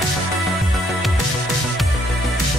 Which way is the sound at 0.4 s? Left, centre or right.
Centre.